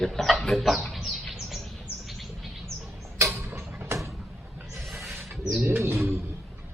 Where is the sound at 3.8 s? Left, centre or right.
Right.